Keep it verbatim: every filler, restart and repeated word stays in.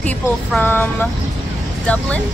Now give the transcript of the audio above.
People from Dublin.